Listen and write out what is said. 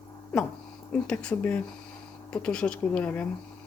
No, i tak sobie po troszeczku dorabiam.